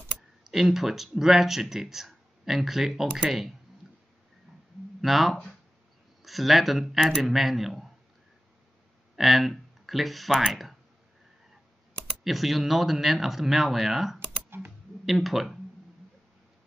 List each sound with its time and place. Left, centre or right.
0.4 s speech: centre
5.0 s speech: centre
9.1 s speech: centre
12.3 s speech: centre